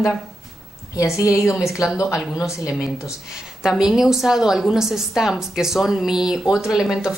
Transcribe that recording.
Y así he ido mezclando algunos elementos. También he usado algunos stamps que son mi otro elemento.